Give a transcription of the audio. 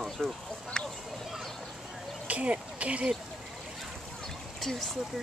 Too. Can't get it. Too slippery.